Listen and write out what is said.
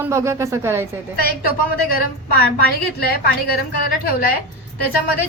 बघूया कसं करायचंय ते. आता एक टोपामध्ये गरम पाणी घेतलंय, पाणी गरम करायला ठेवलंय. त्याच्यामध्ये.